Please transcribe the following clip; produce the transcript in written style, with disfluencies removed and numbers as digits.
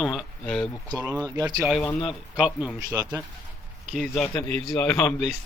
Ama bu korona gerçi hayvanlar kapmıyormuş zaten. Ki zaten evcil hayvan.